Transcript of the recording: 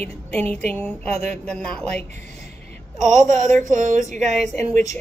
Anything other than that, like all the other clothes, you guys, in which